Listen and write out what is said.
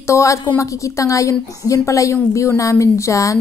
At kung makikita nga yun pala yung view namin dyan.